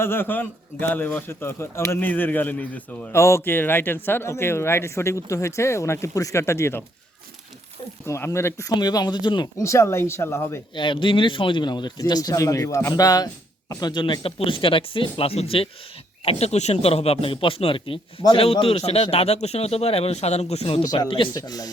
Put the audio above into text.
যখন গালে বসে তখন আমরা নিজের গালে নিজে সবার। Okay, right answer. Okay, right, সঠিক উত্তর হয়েছে। ওনাকে পুরস্কারটা দিয়ে দাও। আপনার একটু সময় হবে আমাদের জন্য? ইনশাল্লাহ, ইনশাল্লাহ হবে। 2 মিনিট সময় দিবেন আমাদেরকে, জাস্ট 2 মিনিট। ইনশাল্লাহ দিব আপনাকে। আমরা আপনার জন্য একটা পুরস্কার রাখছি, প্লাস হচ্ছে একটা কোশ্চেন করা হবে আপনাকে, প্রশ্ন আর কি। সেটা উত্তর, সেটা দাদা কোশ্চেন হতে পারে এবং সাধারণ কোশ্চেন হতে পারে, ঠিক আছে? ইনশাল্লাহ।